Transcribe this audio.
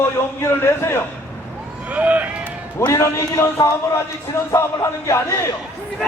용기를 내세요. 우리는 이기는 싸움을 하지 지는 싸움을 하는 게 아니에요.